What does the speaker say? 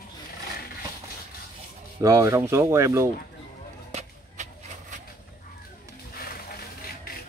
Rồi thông số của em luôn.